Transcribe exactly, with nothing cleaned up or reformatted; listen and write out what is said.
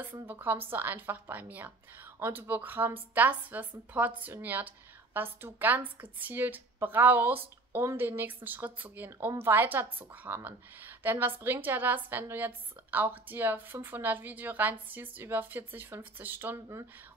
Wissen bekommst du einfach bei mir. Und du bekommst das Wissen portioniert, was du ganz gezielt brauchst, um den nächsten Schritt zu gehen, um weiterzukommen. Denn was bringt ja das, wenn du jetzt auch dir fünfhundert Videos reinziehst über vierzig, fünfzig Stunden?